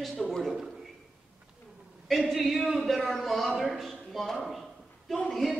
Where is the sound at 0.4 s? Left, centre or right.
Centre.